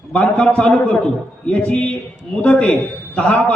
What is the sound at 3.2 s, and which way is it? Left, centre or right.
Speech, left.